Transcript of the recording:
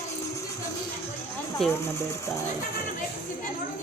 ದೇವ್ರನ್ನ ಬೇಡ್ತಾ ಇದ್ರು.